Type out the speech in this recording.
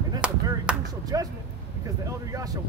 And that's a very crucial judgment because the Elder Yasha.